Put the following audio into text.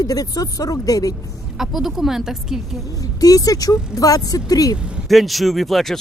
949. А по документах скільки? 1023. Пенсию выплачивать.